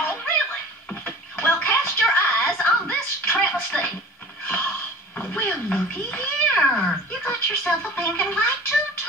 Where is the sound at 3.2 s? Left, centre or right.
Centre.